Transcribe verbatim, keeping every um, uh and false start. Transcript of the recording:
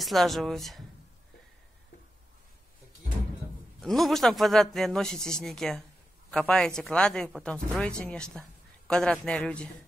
Слаживают. Какие именно? Ну, вы же там квадратные носитесь некие. Копаете клады, потом строите нечто. Квадратные люди.